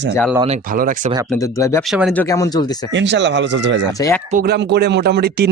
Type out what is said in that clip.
যে আল্লাহ অনেক ভালো রাখছে ভাই আপনাদের দোয়ায়। ব্যবসা বাণিজ্য কেমন চলতেছে? ইনশাল্লাহ ভালো চলছে ভাইজান। আচ্ছা, এক প্রোগ্রাম করে মোটামুটি 3